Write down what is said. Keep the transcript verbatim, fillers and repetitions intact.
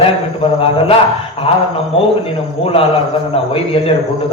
ಬಿಟ್ಟು ಬರೋದಾಗಲ್ಲ. ಆದ್ರೆ ನಮ್ಮ ಅವ್ಗ ನಿನ್ನ ಮೂಲ ಅಲ್ಲಾರ್ದಂಗ ನಾವು ಒಯ್ದು ಎಲ್ಲಾರು ಗುಡ್ಡದ.